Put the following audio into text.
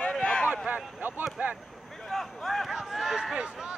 Help out, Pat. Help out, Pat. There's space.